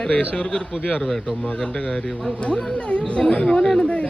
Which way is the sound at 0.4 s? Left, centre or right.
Left.